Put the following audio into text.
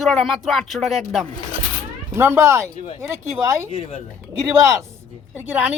জোড়াটা মাত্র 800 টাকা একদম। ইমরান ভাই, এটা কি ভাই? গিরিবাজ। এটা কি রানি?